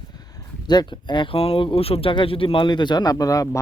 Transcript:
যাক, এখন ওইসব জায়গায় যদি মাল নিতে চান আপনারা।